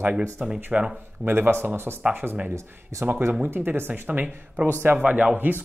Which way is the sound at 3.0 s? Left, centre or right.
Right.